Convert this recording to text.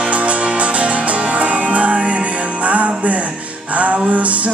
I'm lying in my bed, I will.